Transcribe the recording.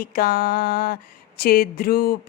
કા.